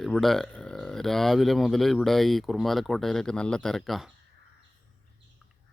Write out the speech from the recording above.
ഇവിടെ രാവിലെ മുതൽ ഇവിടെ ഈ കുറുമ്പാലക്കോട്ടയിലേക്ക് നല്ല തിരക്കാണ്.